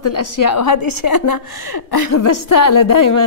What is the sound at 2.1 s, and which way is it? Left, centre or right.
A woman's voice, left.